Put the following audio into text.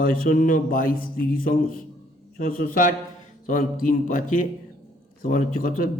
6 0 22 30 660 সমান 3 5 সমান হচ্ছে কত?